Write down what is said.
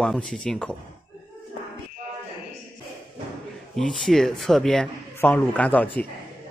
空气进口。仪器侧边放入干燥剂。